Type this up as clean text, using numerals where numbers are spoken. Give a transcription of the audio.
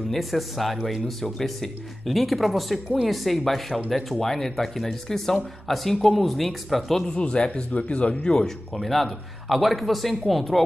Necessário aí no seu PC. Link para você conhecer e baixar o Depthwiner está aqui na descrição, assim como os links para todos os apps do episódio de hoje, combinado? Agora que você encontrou